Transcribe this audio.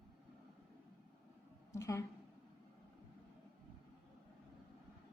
นะคะ